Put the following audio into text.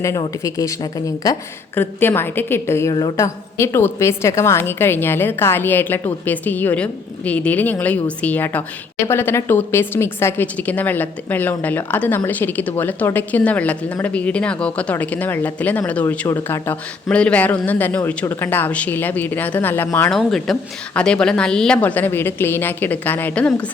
നോട്ടിഫിക്കേഷനൊക്കെ നിങ്ങൾക്ക് കൃത്യമായിട്ട് കിട്ടുകയുള്ളൂ കേട്ടോ. ഈ ടൂത്ത് പേസ്റ്റൊക്കെ വാങ്ങിക്കഴിഞ്ഞാൽ കാലിയായിട്ടുള്ള ടൂത്ത് പേസ്റ്റ് ഈ ഒരു രീതിയിൽ നിങ്ങൾ യൂസ് ചെയ്യുക കേട്ടോ. അതേപോലെ തന്നെ ടൂത്ത് പേസ്റ്റ് മിക്സാക്കി വെച്ചിരിക്കുന്ന വെള്ളം ഉണ്ടല്ലോ, അത് നമ്മൾ ശരിക്കും ഇതുപോലെ തുടയ്ക്കുന്ന വെള്ളത്തിൽ, നമ്മുടെ വീടിനകമൊക്കെ തുടയ്ക്കുന്ന വെള്ളത്തിൽ നമ്മളത് ഒഴിച്ചു കൊടുക്കുക കേട്ടോ. നമ്മളിതിൽ വേറെ ഒന്നും തന്നെ ഒഴിച്ചു കൊടുക്കേണ്ട ആവശ്യമില്ല. വീടിനകത്ത് നല്ല മണവും കിട്ടും. അതേപോലെ നല്ല പോലെ തന്നെ വീട് ക്ലീനാക്കി എടുക്കാനായിട്ട് നമുക്ക്